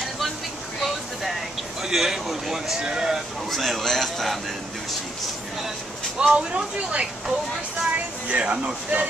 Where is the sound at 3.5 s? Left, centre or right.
Centre.